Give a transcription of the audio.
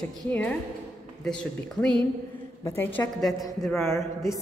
Check here, this should be clean, but I check that there are this.